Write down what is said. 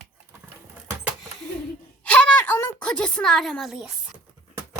Hemen onun kocasını aramalıyız.